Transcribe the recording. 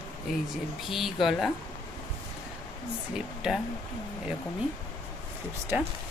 এই যে ভি গলা, স্লিপটা এরকমই স্লিপসটা।